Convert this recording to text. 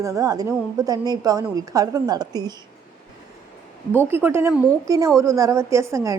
അതിനു മുമ്പ് തന്നെ ഇപ്പം അവൻ ഉദ്ഘാടനം നടത്തി. ബൂക്കിക്കുട്ടന് മൂക്കിന് ഒരു നിറവ്യത്യാസം.